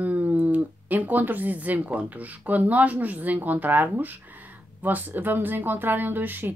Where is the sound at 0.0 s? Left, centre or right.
Right.